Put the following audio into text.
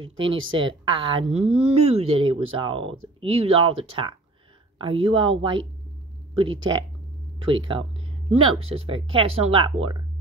Then he said, I knew that it was all you all the time. Are you all white, Booty Tat? Tweety called. No, says Fairy. Cats don't like water.